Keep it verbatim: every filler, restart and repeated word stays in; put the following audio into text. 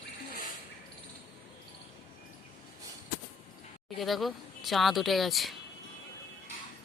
এদিকে দেখো চাঁদ উঠে গেছে।